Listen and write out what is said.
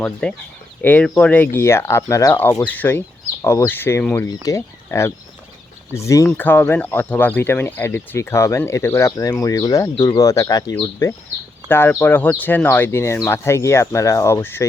মধ্যে। এরপরে গিয়ে আপনারা অবশ্যই অবশ্যই মুরগিকে জিঙ্ক খাওয়াবেন অথবা ভিটামিন AD3 খাওয়াবেন। এতে করে আপনাদের মুরগিগুলো দুর্বলতা কাটিয়ে উঠবে। তারপরে হচ্ছে 9 দিনের মাথায় গিয়ে আপনারা অবশ্যই।